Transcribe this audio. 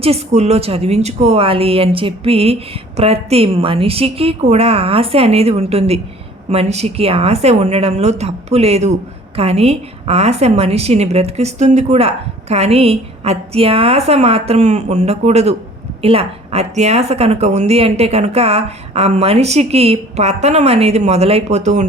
స్కూల్లో చదివించుకోవాలి అని చెప్పి ప్రతి మనిషికి కూడా ఆశ అనేది ఉంటుంది. మనిషికి ఆశ ఉండడంలో తప్పు లేదు. కానీ ఆశ మనిషిని బ్రతికిస్తుంది కూడా. కానీ అత్యాశ మాత్రం ఉండకూడదు. ఇలా అత్యాశ కనుక ఉంది అంటే కనుక ఆ మనిషికి పతనం అనేది మొదలైపోతూ.